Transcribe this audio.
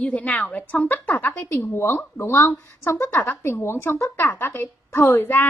Như thế nào? Là trong tất cả các cái tình huống, đúng không? Trong tất cả các tình huống, trong tất cả các cái thời gian.